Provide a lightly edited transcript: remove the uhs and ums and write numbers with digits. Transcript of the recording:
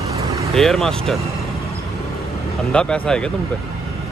Hair master, अंधा पैसा है क्या तुम पे?